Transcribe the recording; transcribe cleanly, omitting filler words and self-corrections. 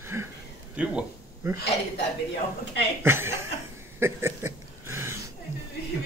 Do one. Edit that video, okay? I didn't even.